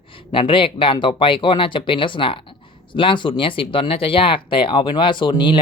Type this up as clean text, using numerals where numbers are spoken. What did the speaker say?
ด่านแรกด่านต่อไปก็น่าจะเป็นลักษณะ ล่างสุดเนี้ย10ดอลน่าจะยาก แต่เอาเป็นว่าโซนนี้